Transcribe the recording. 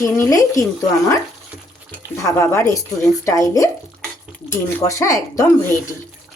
নিলেই কিন্তু আমার ধাবা বা রেস্টুরেন্ট স্টাইলে ডিম কষা একদম রেডি।